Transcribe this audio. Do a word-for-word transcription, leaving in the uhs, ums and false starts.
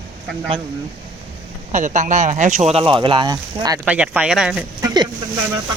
ตั้งได้หรือ อาจจะตั้งได้ไหมให้โชว์ตลอดเวลานะ อาจจะประหยัดไฟก็ได้พี่ ตั้งตั้งได้ไหมตั้ง